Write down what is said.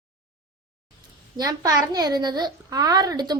ഞാൻ പറഞ്ഞു തരുന്നത് ആരെടുത്തും.